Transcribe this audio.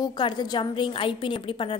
Hook, அடுத்து ஜம்ரிங், ஐபின் எப்படி பண்ணுறது.